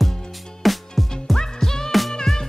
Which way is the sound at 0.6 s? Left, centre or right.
Centre.